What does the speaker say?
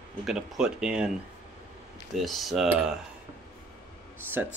We're going to put in this set